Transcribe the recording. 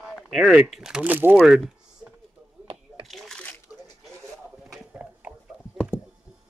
Eric on the board.